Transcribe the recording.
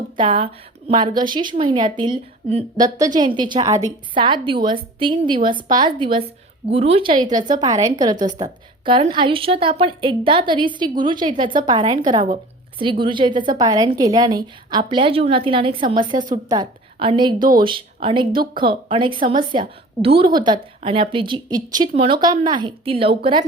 चुकता मार्गशीर्ष महिन्यातील दत्त जयंतीच्या आधी 7 दिवस, 3 दिवस, 5 दिवस गुरुचरित्राचं पारायण करत असतात. कारण आयुष्यात आपण एकदा तरी श्री गुरुचरित्राचं पारायण करावं. श्री गुरुचरित्राचं पारायण केल्याने आपल्या जीवनातील अनेक समस्या सुटतात, अनेक दोष, अनेक दुःख, अनेक समस्या दूर होतात आणि आपली जी इच्छित मनोकामना आहे ती लवकरात